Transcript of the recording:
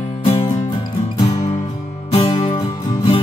(no speech)